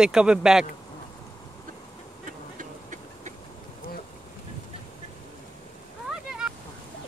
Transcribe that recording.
They're coming back.